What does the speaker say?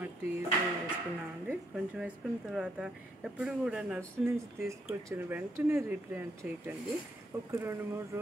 మట్టి వేసుకున్నామండి. కొంచెం వేసుకున్న తర్వాత ఎప్పుడు కూడా నర్సరీ నుంచి తీసుకొచ్చిన వెంటనే రీప్లాంట్ చేయకండి. ఒక 2-3